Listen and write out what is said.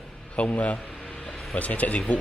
Không phải xe chạy dịch vụ.